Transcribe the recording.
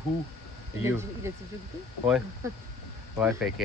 Who? You. Il a-tu déjà goûté? Ouais. Ouais, fait que.